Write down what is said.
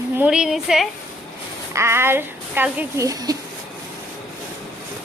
মুড়ি নিছে। আর কালকে কি?